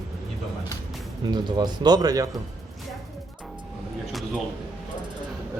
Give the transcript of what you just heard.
Ні до мене. Не до вас. Добре, дякую. Якщо дозволите.